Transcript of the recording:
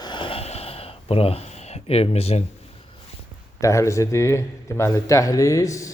Bura evimizin dəhlizidir. Deməli, dəhliz.